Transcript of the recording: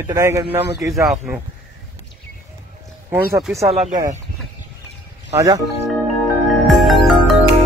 चढ़ाई करना में कैसा आपनो कौन सा पिस्सा लग गया है? आजा।